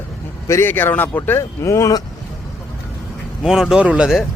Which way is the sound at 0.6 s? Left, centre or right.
Left.